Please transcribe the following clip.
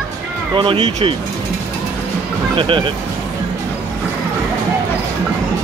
Going on YouTube.